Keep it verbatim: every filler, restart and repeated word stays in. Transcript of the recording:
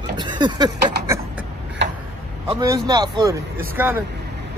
I mean, it's not funny. It's kind of,